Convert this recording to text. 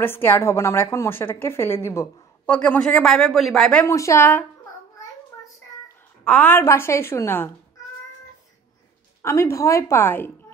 আমরা স্কেয়ার্ড হব না, আমরা এখন মশাটাকে ফেলে দিব। ওকে, মশাকে বাই বাই বলি। বাই বাই মশা। আর বাসায় শোনা, আমি ভয় পাই।